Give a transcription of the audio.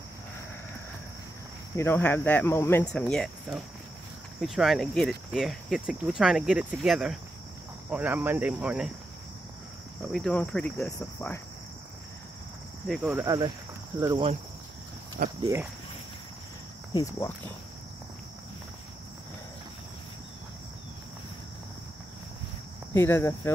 You don't have that momentum yet, so we're trying to get it there. We're trying to get it together on our Monday morning. But we're doing pretty good so far. There go the other little one up there. He's walking. He doesn't feel